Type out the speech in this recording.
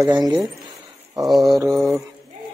लगाएंगे। और।